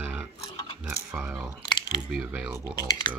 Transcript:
That file will be available also.